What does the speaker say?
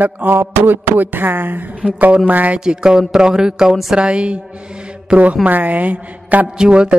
នឹកអព្រួយព្រួយថា កូនម៉ែជាកូនប្រុសឬកូនស្រី ព្រោះម៉ែកាត់យួលទៅ។